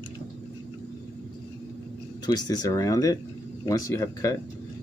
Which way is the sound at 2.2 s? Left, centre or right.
Centre.